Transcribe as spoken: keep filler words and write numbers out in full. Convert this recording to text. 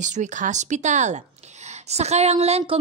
District Hospital. Sa Carranglan.